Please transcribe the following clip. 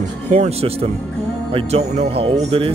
Horn system. I don't know how old it is.